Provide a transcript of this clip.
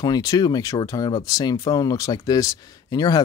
22, make sure we're talking about the same phone, looks like this, and you'll have